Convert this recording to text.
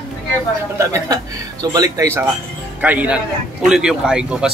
Ang dami na. So balik tayo sa kainan. Tuloy ko yung kain ko kasi.